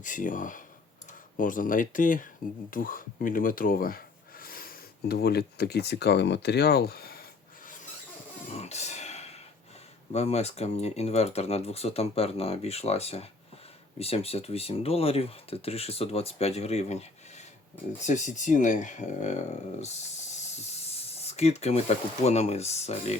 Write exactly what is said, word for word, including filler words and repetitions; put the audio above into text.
Його можна знайти, двохміліметрове. Доволі такий цікавий матеріал. От. Б М С мені інверторна двохсот амперна обійшлася вісімдесят вісім доларів, це три тисячі шістсот двадцять п'ять гривень. Це всі ціни е, з скидками та купонами з.